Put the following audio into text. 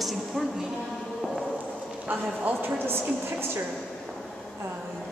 Most importantly, I have altered the skin texture.